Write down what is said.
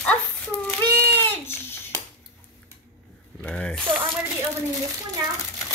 A fridge! Nice. So I'm going to be opening this one now.